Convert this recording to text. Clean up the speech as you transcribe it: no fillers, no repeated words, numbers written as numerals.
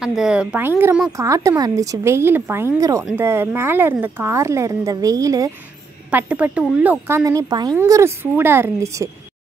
அந்த பயங்கரமாக காட்டமாக இருந்துச்சு. வெயில் பயங்கரம். இந்த மேலே இருந்த காரில் இருந்த வெயில் பட்டு பட்டு உள்ளே உட்காந்தோன்னே பயங்கர சூடாக இருந்துச்சு.